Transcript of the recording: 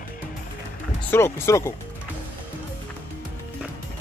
Stroke, stroke.